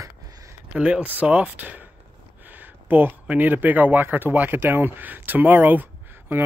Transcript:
A little soft, but I need a bigger whacker to whack it down. Tomorrow I'm going